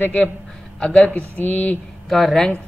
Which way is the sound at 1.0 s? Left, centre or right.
Left.